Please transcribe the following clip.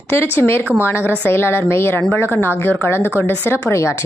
திருச்சி மேற்கு மாநகர செயலாளர் மேயர் அன்பழகன் ஆகியோர் கலந்து கொண்டு சிறப்புரையாற்றினார்.